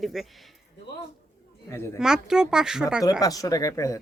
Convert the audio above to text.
দিবে। এই যে দেখেন। মাত্র 500 টাকা। মাত্র 500 টাকায় পেয়ে যাচ্ছে।